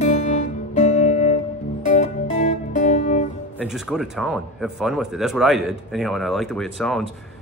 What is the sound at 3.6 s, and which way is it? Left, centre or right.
Speech, centre.